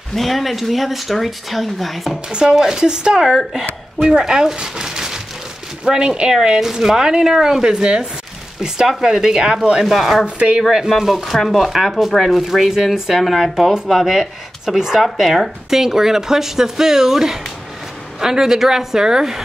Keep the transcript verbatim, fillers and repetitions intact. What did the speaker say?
Man, do we have a story to tell you guys. So to start, we were out running errands, minding our own business. We stopped by the Big Apple and bought our favorite Mumble Crumble apple bread with raisins. Sam and I both love it. So we stopped there. I think we're gonna push the food under the dresser.